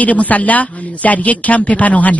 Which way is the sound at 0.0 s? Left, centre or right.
Left.